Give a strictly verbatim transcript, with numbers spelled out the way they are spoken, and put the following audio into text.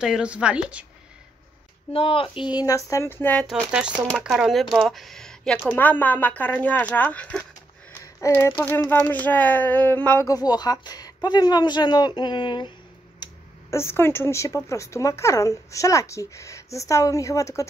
Tutaj rozwalić. No i następne to też są makarony, bo jako mama makaroniarza powiem Wam, że małego Włocha, powiem Wam, że no mm, skończył mi się po prostu makaron wszelaki. Zostały mi chyba tylko